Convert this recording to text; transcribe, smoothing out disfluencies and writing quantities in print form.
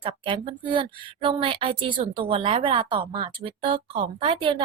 กับแก๊งเพื่อนๆ ลงใน IG ส่วนตัวและเวลาต่อมา Twitter ของใต้เตียง